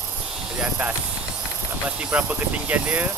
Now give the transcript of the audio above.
Dari atas. Tak pasti berapa ketinggian dia.